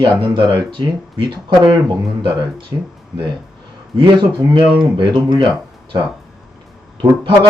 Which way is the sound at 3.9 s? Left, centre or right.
Right.